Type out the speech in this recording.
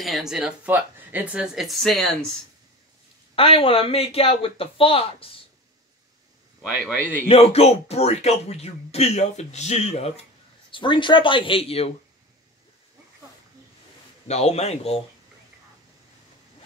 Hands in a foot. It says it's sands. I want to make out with the fox. Why are they? No, go break up with your BF and GF. Springtrap, I hate you. No, Mangle.